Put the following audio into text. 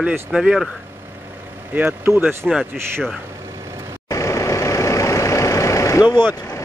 Лезть наверх и оттуда снять еще. Ну вот.